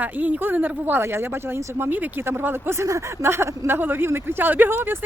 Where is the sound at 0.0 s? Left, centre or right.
Right.